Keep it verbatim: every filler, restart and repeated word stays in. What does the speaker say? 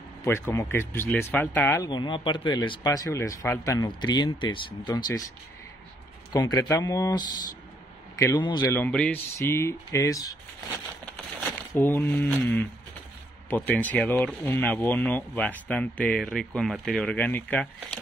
Pues como que pues, les falta algo, ¿no? Aparte del espacio, les faltan nutrientes. Entonces, concretamos que el humus de lombriz sí es un potenciador, un abono bastante rico en materia orgánica.